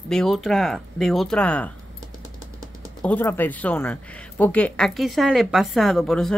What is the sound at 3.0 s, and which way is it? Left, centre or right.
Speech, centre.